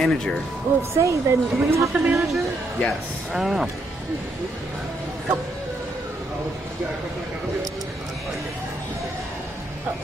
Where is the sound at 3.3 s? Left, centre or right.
Centre.